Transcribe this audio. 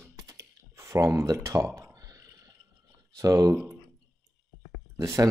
from the top. So the